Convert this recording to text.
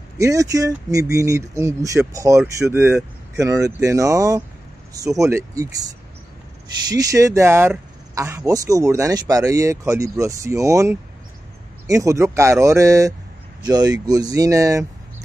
اینو که می‌بینید اون گوشه پارک شده کنار دنا، سهول X6 در اهواز که آوردنش برای کالیبراسیون. این خودرو قرار جایگزین.